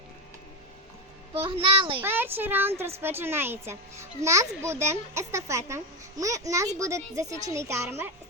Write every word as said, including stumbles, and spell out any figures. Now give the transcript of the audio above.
Погнали! Перший раунд розпочинається. В нас буде естафета. Ми, в нас буде засічений таймер.